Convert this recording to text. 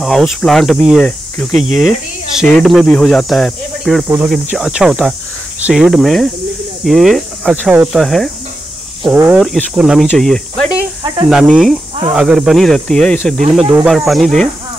House plant भी है, क्योंकि ये शेड में भी हो जाता है, पेड़ पौधों के नीचे अच्छा होता है, शेड में ये अच्छा होता है। और इसको नमी चाहिए, नमी अगर बनी रहती है, इसे दिन में 2 बार पानी दें।